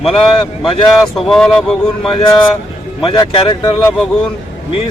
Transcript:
मला माझ्या स्वभावाला बघून, माझ्या कॅरेक्टरला बघून मी.